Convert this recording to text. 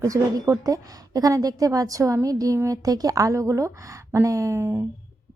কিছু রেডি করতে। এখানে দেখতে পাচ্ছ আমি ডিমের থেকে আলুগুলো মানে।